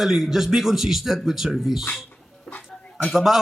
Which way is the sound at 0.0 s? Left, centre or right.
Centre.